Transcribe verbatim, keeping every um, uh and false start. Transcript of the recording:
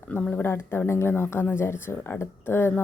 നമ്മളിവിടെ അടുത്ത് എവിടെയെങ്കിലും നോക്കാമെന്ന് വിചാരിച്ചു. അടുത്ത് എന്ന്.